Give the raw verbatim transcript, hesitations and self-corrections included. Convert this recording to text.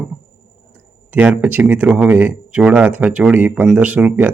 ત્યાર પછી મિત્રો, હવે ચોળા અથવા ચોળી પંદરસો રૂપિયા.